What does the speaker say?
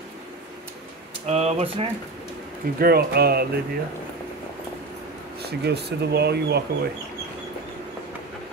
What's her name? Good girl, Olivia. She goes to the wall, you walk away.